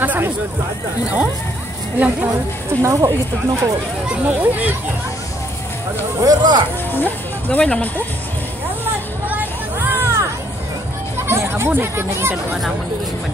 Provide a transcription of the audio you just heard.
Asa mo? Oh? Ilang ko. Tugnaw ko, uy, tugnaw ko. Tugnaw, uy. Gamay lang man to. Niya, amo na kinaring kaduan namon ni.